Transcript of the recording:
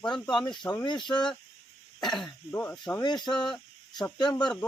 परंतु आम्ही 26 सप्टेंबर.